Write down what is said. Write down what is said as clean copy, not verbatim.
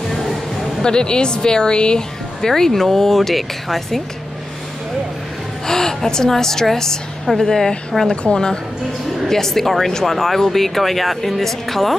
But it is very, very Nordic, I think. That's a nice dress over there around the corner. Yes, the orange one. I will be going out in this colour.